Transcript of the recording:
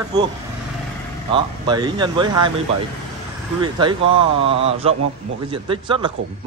Vuông. Đó, 7 nhân với 27. Quý vị thấy có rộng không? Một cái diện tích rất là khủng.